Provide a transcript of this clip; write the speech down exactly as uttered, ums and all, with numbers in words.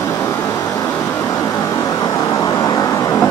(no speech)